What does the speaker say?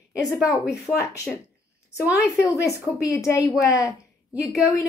is about reflection. So I feel this could be a day where you're going